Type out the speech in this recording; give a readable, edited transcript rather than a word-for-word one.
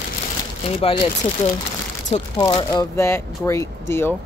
Anybody that took part of that, great deal.